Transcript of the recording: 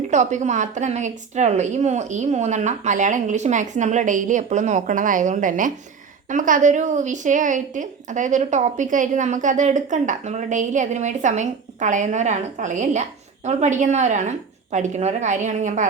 Topic മാത്രമേ നമുക്ക് extra ഉള്ളൂ. ഈ മൂന്നെണ്ണം മലയാളം, ഇംഗ്ലീഷ്, മാത്സ് നമ്മൾ ഡെയിലി എപ്പോഴും നോക്കണതായതുകൊണ്ട് തന്നെ നമുക്കതൊരു വിഷയമായിട്ട്, അതായത് ഒരു ടോപ്പിക്കായിട്ട് നമുക്കത് എടുക്കണ്ട. നമ്മൾ ഡെയിലി അതിന് വേണ്ടി സമയം കളയുന്നവരാണ്, കളയല്ല, നമ്മൾ പഠിക്കുന്നവരാണ്. പഠിക്കുന്നവരുടെ കാര്യമാണ് ഞാൻ.